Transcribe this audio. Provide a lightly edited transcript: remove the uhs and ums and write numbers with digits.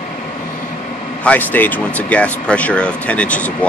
High stage wants a gas pressure of 10 inches of water.